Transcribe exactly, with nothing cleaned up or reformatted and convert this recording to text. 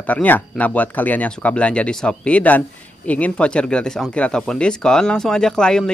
Nah, buat kalian yang suka belanja di Shopee dan ingin voucher gratis ongkir ataupun diskon, langsung aja klaim.